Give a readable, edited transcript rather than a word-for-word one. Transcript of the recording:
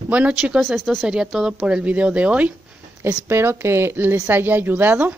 Bueno chicos, esto sería todo por el video de hoy. Espero que les haya ayudado.